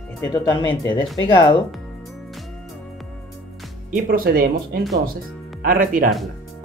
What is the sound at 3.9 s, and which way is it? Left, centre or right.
Speech, right.